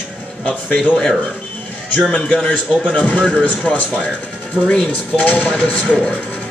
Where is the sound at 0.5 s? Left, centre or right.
Left.